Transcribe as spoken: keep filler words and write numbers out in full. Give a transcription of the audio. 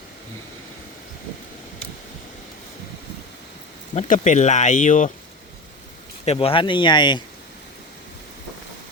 มันก็เป็นหลายอยู่ แต่บ่ทันได้ใหญ่